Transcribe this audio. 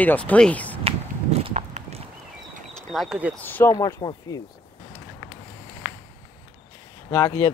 Videos, please. And I could get so much more views. And I could get